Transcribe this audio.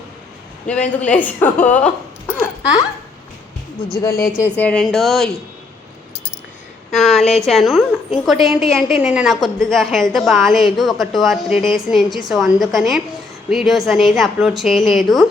నువ్వెందుకు లేచావు? బుజ్జిగా లేచేసాడండోయ్. లేచాను. ఇంకోటి ఏంటి అంటే నిన్న నాకు కొద్దిగా హెల్త్ బాగాలేదు ఒక 2 or 3 days నుంచి. సో అందుకనే వీడియోస్ అనేది అప్లోడ్ చేయలేదు.